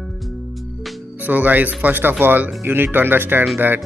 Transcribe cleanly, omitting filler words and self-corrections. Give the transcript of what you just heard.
So guys, first of all, you need to understand that